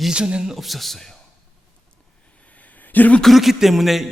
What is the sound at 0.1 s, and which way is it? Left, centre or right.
Speech, right.